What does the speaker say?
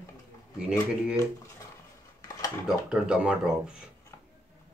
पीने के लिए डॉक्टर दमा ड्रॉप्स।